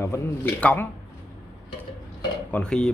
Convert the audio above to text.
Vẫn bị cóng. Còn khi